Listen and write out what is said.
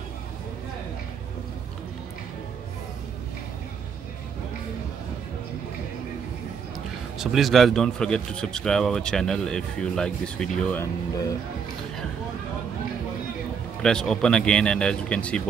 So please guys, don't forget to subscribe our channel if you like this video, and press open again, and as you can see,